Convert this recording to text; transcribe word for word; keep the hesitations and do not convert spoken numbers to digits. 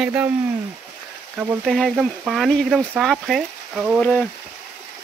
एकदम क्या बोलते हैं, एकदम पानी एकदम साफ है और।